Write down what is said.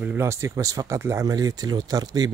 بالبلاستيك بس فقط لعملية اللي هو الترطيب.